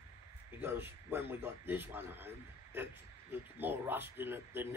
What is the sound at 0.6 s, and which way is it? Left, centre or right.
Speech, centre.